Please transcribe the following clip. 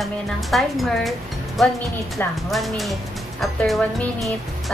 Kami ng timer, 1 minute lang. 1 minute. After 1 minute,